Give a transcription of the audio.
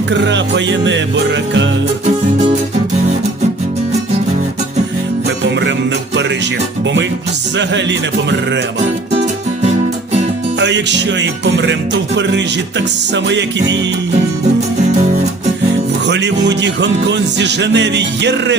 Крапає неборака. Ми помрем не в Парижі, бо ми взагалі не помремо. А якщо і помрем, то в Парижі так само, як і в Голлівуді, Гонконзі, Женеві, Єревані.